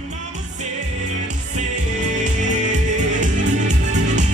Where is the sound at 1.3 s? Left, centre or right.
Right.